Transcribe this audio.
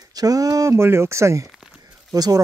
저 멀리 억산이 어서 오라.